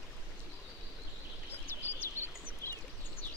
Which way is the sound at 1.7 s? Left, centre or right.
Left.